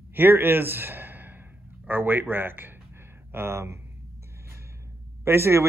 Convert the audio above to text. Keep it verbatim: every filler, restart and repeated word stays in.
Here is our weight rack. Um, basically, we